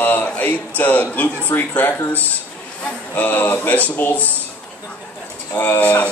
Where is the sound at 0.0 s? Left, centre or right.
Left.